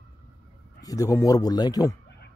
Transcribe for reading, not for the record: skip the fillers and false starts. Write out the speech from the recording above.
ये देखो मोर बोल रहे हैं क्यों।